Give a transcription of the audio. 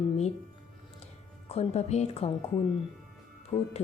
มิตร คนประเภทของคุณ พูดถึ